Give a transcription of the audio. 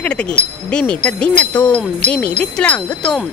கிடத்தகி திமி தத்தின்ன தோம் திமி தித்லாங்கு தோம்.